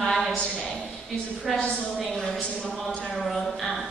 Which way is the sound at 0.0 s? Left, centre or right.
Centre.